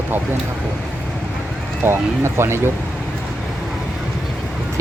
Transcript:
ท็อปด้วยนะครับผม ของนครนายก